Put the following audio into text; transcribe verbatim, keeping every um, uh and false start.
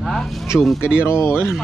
Chung Kediro.